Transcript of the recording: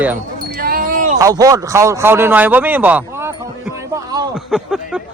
ง เขาโพดเขาหน่อยๆบ่มีบ่ เขาใหม่บ่เอา